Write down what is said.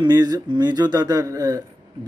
মেজ দাদার।